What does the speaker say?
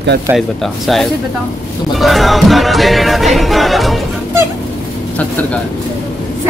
का प्राइस बताओ शायद। बताओ। तुम बताओ। 70 का है।